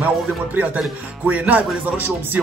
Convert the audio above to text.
Evo ovdje moj prijatelj koji je najbolje završio u ovom.